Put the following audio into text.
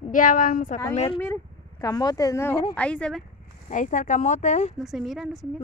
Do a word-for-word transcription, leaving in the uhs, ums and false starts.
Ya vamos a comer. Bien, mire. Camote de nuevo. Mire. Ahí se ve. Ahí está el camote, ¿ve? No se mira, no se mira.